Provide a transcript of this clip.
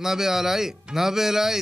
鍋洗い、鍋ライ。